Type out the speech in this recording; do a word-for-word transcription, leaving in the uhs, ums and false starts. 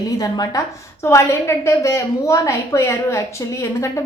తెలియదు అనమాట. సో వాళ్ళు ఏంటంటే మూవ్ ఆన్ అయిపోయారు యాక్చువల్లీ, ఎందుకంటే.